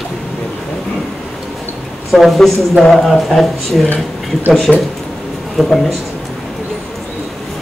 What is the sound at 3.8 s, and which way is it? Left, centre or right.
Speech, left.